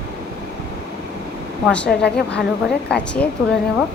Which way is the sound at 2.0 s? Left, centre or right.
Left.